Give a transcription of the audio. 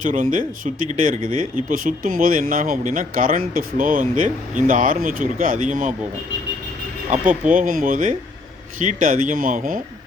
வந்து சுற்றிக்கிட்டே இருக்குது. இப்போ சுற்றும் போது என்னாகும் அப்படின்னா கரண்ட்டு ஃப்ளோ வந்து இந்த ஆர்மேச்சருக்கு அதிகமாக போகும். அப்போ போகும்போது ஹீட் அதிகமாகும்.